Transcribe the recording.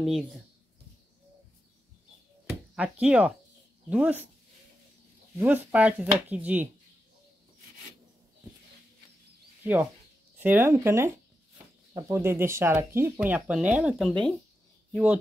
Mesa. Aqui, ó, duas partes aqui de... Aqui, ó, cerâmica, né? Pra poder deixar aqui, põe a panela também. E o outro.